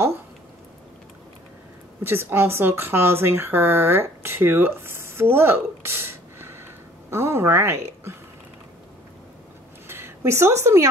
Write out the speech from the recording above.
Which is also causing her to float. All right. We still have some